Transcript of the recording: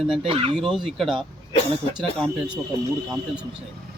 ఏంటంటే ఈరోజు ఇక్కడ మనకు వచ్చిన కాంప్లైంట్స్ ఒక 3 కాంప్లైంట్స్ వచ్చినాయి.